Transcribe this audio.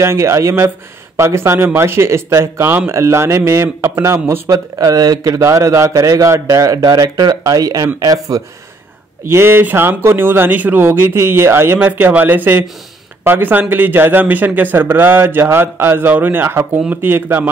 जाएंगे। IMF Pakistan में माशी इस्तेहकाम लाने में अपना मुस्बत किरदार अदा करेगा, डायरेक्टर IMF। ये शाम को न्यूज़ आनी शुरू हो गई थी। ये IMF के हवाले से पाकिस्तान के लिए जायज़ा मिशन के सरबराह जहाद अज़ौरी ने हुकूमती इक़दाम।